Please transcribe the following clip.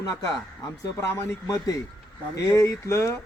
नका. आमचं प्रामाणिक मत आहे हे इथलं.